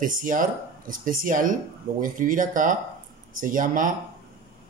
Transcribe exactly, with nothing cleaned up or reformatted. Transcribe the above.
Especial, especial, lo voy a escribir acá, se llama.